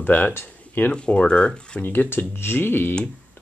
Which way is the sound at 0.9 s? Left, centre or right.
Centre.